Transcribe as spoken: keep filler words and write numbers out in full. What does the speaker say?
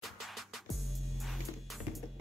(no speech)